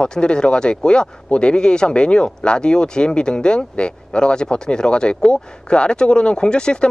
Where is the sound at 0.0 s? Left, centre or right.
Left.